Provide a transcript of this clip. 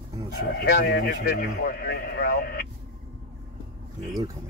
I'm not sure if they're coming County engine this way or not. 54 3 route. Yeah, they're coming.